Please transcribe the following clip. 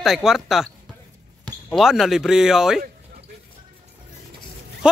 Tay kwarta. Wa na libre oy.